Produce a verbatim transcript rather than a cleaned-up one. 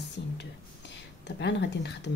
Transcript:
Racine deux. طبعا غادي نخدم.